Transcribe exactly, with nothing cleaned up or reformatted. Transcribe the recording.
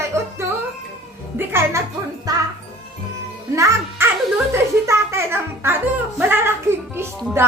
Uto, di kayo nagpunta. Nag, ano luto si tatay ng ano, malalaking isda.